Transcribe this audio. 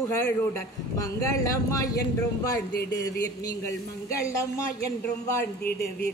புகழுடன் மங்களமாய் என்றும் வாழ்ந்திடுவீர். நீங்கள் மங்களமாய் என்றும் வாழ்ந்திடுவீர்.